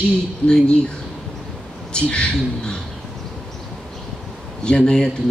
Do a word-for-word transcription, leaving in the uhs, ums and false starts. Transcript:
На них тишина. Я на это.